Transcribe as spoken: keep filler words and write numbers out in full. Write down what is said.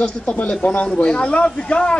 जसले तपाईँलाई बनाउनु भयो। And I love the God.